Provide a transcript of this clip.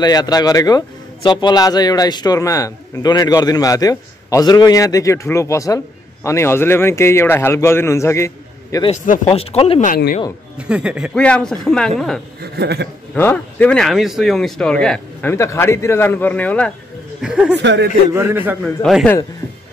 यात्रा गरेको चप्पल आज एउटा स्टोरमा डोनेट गरिदिनु भएको थियो। हजुरको यहाँ देखियो ठुलो पसल, अनि हजुरले पनि केही एउटा हेल्प गरिदिनुहुन्छ कि? यो त यस्तो त फर्स्ट कसले माग्ने हो? कोही आउँछ माग्न? त्यो पनि हामी जस्तो यङस्टर क्या, हामी त खाडीतिर जानुपर्ने होला। सर यति हेल्प गरिदिन सक्नुहुन्छ? होइन।